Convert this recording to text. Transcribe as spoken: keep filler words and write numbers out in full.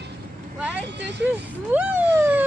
One, two, three. Woo!